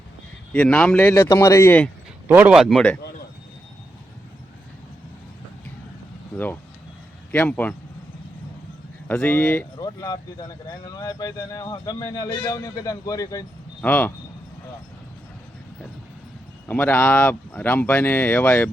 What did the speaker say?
એ નામ લઈ એટલે તમારે એ તોડવા જ મળે. જો કેમ પણ હજી એ રોટલા આપી દીધા, નકર એને નો આપ્યા તો એને ગમે એને લઈ જાવ ને કદાચ ગોરી કઈ. હા, અમારે આ રામભાઈને એવા.